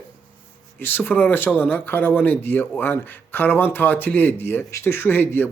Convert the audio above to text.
Sıfır araç alana karavan hediye, yani karavan tatili hediye, işte şu hediye.